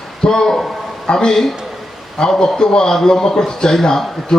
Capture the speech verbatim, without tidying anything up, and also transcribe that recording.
তো আমি আমার বক্তব্য আর লম্বা করতে চাই না, একটু।